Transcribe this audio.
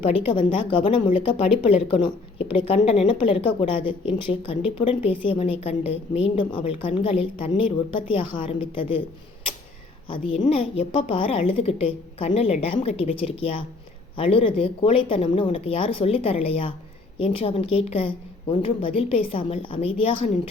படிக்க வந்தா கவனம் முழுக்க படிப்பில் இருக்கணும், இப்படி கண்ட நினைப்பில் இருக்கக்கூடாது என்று கண்டிப்புடன் பேசியவனை கண்டு மீண்டும் அவள் கண்களில் தண்ணீர் உற்பத்தியாக ஆரம்பித்தது. அது என்ன எப்ப பாரு அழுதுகிட்டு, கண்ணில் டேம் கட்டி வச்சிருக்கியா? அழுறது கோழைத்தனம்னு உனக்கு யாரும் சொல்லித் தரலையா என்று அவன் கேட்க ஒன்றும் பதில் பேசாமல் அமைதியாக நின்றாள்.